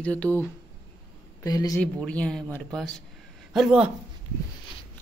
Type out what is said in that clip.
इधर तो पहले से ही बोरियां हैं हमारे पास। अरे वाह।